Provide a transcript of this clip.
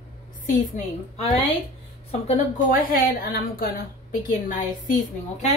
Seasoning. All right, so I'm gonna go ahead and I'm gonna begin my seasoning, okay?